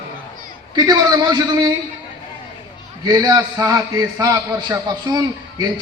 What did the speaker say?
किती बरोबर मावशी तुम्ही? गेल्या 6 ते 7 वर्षापासून यांची.